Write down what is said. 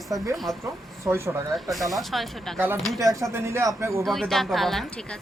থাকবে মাত্র 600 টাকা একটা কালার। 600 টাকা। কালার দুইটা একসাথে নিলে আপনি ওভাবে দামটা দুইটা কালার, পাবেন। ঠিক আছে।